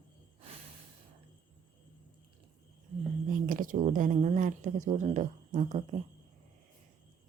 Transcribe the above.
ഭയങ്കര ചൂടാണ്. നിങ്ങളുടെ നാട്ടിലൊക്കെ ചൂടുണ്ടോ? നിങ്ങൾക്കൊക്കെ?